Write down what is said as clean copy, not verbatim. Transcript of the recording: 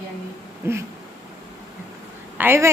అయిపోయి.